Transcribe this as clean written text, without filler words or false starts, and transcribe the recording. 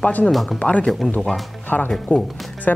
빠지는 만큼 빠르게 온도가 하락했고.